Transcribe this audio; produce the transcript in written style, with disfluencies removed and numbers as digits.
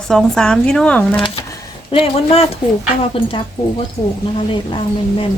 23 พี่น้องนะ เลขมันมาถูกแต่ว่าเพิ่นจับคู่ก็ถูกนะคะ เลขล่างแม่นๆ